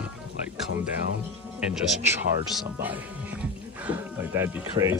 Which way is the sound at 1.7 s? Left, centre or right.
Centre.